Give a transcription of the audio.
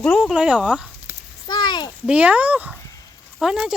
ลูกเลยเหรอ ใช่ เดี๋ยวเออน่าจะ